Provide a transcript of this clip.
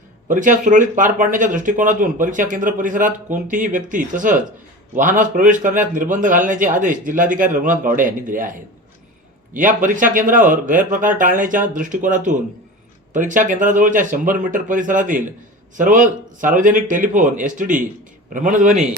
परीक्षा सुरळीत पार पाडण्याच्या दृष्टिकोनातून परीक्षा केंद्र परिसरात कोणतीही व्यक्ती तसंच वाहनास प्रवेश करण्यास निर्बंध घालण्याचे आदेश जिल्हाधिकारी रघुनाथ गावडे यांनी दिले आहेत. या परीक्षा केंद्रावर गैरप्रकार टाळण्याच्या दृष्टिकोनातून परीक्षा केंद्राजवळच्या 100 मीटर परिसरातील सर्व सार्वजनिक टेलिफोन, STD, भ्रमणध्वनी.